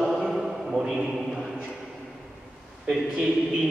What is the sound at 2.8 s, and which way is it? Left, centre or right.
Speech, centre.